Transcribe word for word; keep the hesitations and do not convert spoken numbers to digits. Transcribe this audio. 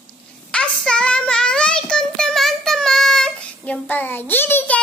Assalamualaikum teman-teman. Jumpa lagi di